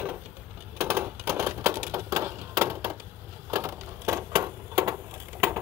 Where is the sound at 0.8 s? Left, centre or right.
Right.